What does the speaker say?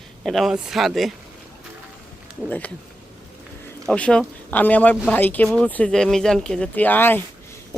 এটা আমার ছাদে দেখেন। অবশ্য আমি আমার ভাইকে বলছি যে মিজানকে, যে তুই আয়।